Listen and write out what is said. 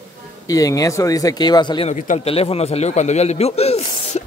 Y en eso dice que iba saliendo, aquí está el teléfono, salió y cuando vio el desvío.